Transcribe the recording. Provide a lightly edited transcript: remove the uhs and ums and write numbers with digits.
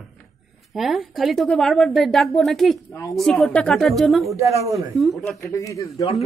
হ্যাঁ, খালি তোকে বারবার ডাকবো নাকি শিকড়টা কাটার জন্য? ওটা কেটে দিয়েছে।